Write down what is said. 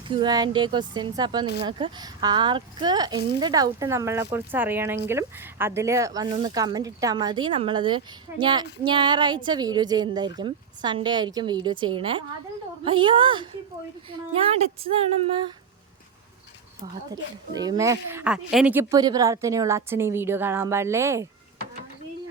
Q&A questions. അപ്പോൾ നിങ്ങൾക്ക് ആർക്ക് എന്ത് ഡൗട്ട് നമ്മളെ കുറിച്ച് അറിയണമെങ്കിലും അതിൽ വന്നൊന്ന് കമൻറ്റ് ഇട്ടാൽ മതി. നമ്മളത് ഞായറാഴ്ച വീഡിയോ ചെയ്യുന്നതായിരിക്കും. സൺഡേ ആയിരിക്കും വീഡിയോ ചെയ്യണേ. അയ്യോ, ഞാൻ അടച്ചതാണമ്മ. ദൈവമേ. ആ, എനിക്കിപ്പോൾ ഒരു പ്രാർത്ഥനയുള്ളൂ, അച്ഛൻ ഈ വീഡിയോ കാണാൻ പാടില്ലേ.